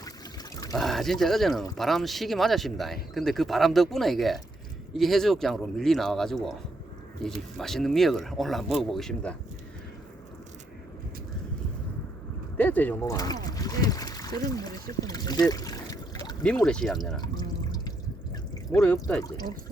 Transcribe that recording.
아, 진짜 어제는 바람 시기 맞았습니다. 근데 그 바람 덕분에 이게 해수욕장으로 밀리 나와가지고 이제 맛있는 미역을 오늘 한번 먹어보겠습니다. 됐죠, 이 정도만. 이제 그런 물에 씻으면 돼. 이제 민물에 씨 안 되나? 모래 없다 이제. 없어.